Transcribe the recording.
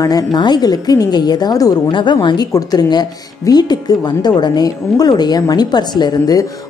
நாய்களுக்கு நீங்க ஏதாவது ஒரு உணவை வாங்கி கொடுத்துருங்க. வீட்டுக்கு வந்த உடனே உங்களுடைய மணி பர்ஸ்ல இருந்து